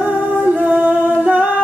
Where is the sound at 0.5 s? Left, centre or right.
Right.